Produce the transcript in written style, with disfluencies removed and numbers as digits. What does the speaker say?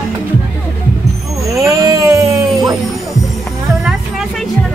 Yay! So last message na.